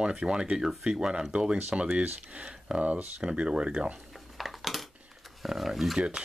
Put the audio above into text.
If you want to get your feet wet on building some of these, this is going to be the way to go. You get